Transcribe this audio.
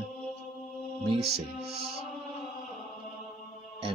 Mises.